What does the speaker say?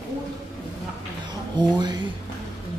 Ôi.